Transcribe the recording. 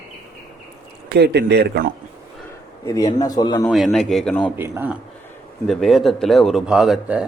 கேட்டுட்டே இருக்கணும். இது என்ன சொல்லணும் என்ன கேட்கணும் அப்படின்னா, இந்த வேதத்தில் ஒரு பாகத்தை